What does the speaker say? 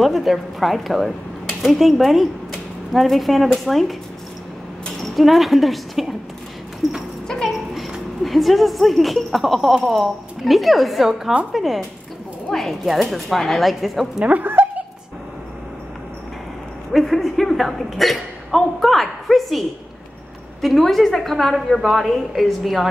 Love that they're pride color. What do you think, buddy? Not a big fan of the slink? I do not understand. It's okay. It's just a slinky. Oh, Nico is so confident. Good boy. Like, yeah, this is fun. I like this. Oh, never mind. Wait, put it in your mouth again. Oh, God, Chrissy. The noises that come out of your body is beyond.